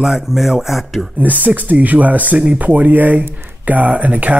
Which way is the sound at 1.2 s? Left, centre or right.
Right.